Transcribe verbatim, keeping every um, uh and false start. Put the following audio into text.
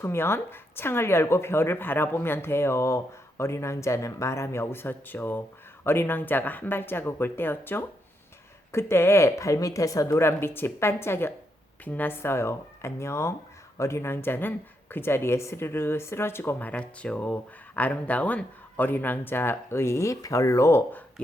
싶으면 창을 열고 별을 바라보면 돼요. 어린 왕자는 말하며 웃었죠. 어린 왕자가 한 발자국을 떼었죠. 그때 발밑에서 노란 빛이 반짝 빛났어요. 안녕. 어린 왕자는 그 자리에 스르르 쓰러지고 말았죠. 아름다운 어린 왕자의 별로.